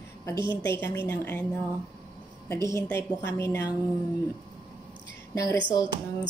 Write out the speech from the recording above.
Maghihintay kami ng ano, maghihintay po kami ng result ng